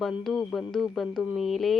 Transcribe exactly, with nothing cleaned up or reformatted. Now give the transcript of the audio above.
ಬಂದು ಬಂದು ಬಂದು ಮೇಲೆ.